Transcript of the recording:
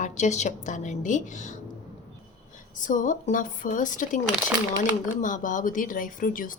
చేసి చెప్తానండి. సో నా ఫస్ట్ థింగ్ వచ్చి మార్నింగ్ మా బాబుది dry fruit juice.